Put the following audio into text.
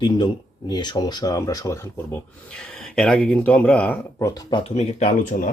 3 নং নিয়ে সমস্যা আমরা সমাধান করব। এর আগে কিন্তু আমরা প্রাথমিক একটা আলোচনা।